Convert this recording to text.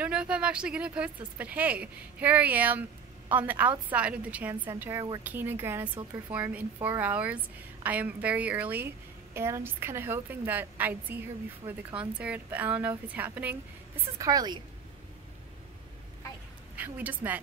Don't know if I'm actually going to post this, but hey, here I am on the outside of the Chan Center where Kina Grannis will perform in 4 hours. I am very early, and I'm just kind of hoping that I'd see her before the concert, but I don't know if it's happening. This is Carly. Hi. We just met.